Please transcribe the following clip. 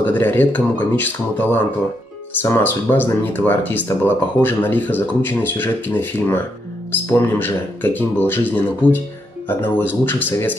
Благодаря редкому комическому таланту. Сама судьба знаменитого артиста была похожа на лихо закрученный сюжет кинофильма. Вспомним же, каким был жизненный путь одного из лучших советских.